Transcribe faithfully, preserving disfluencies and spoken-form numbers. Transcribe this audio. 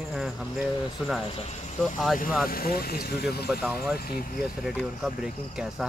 हमने सुना ऐसा। तो आज मैं आपको इस वीडियो में बताऊंगा T V S Radeon का ब्रेकिंग कैसा।